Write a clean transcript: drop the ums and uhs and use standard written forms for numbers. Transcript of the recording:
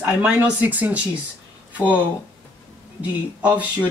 I minus 6 inches for the off shoulder.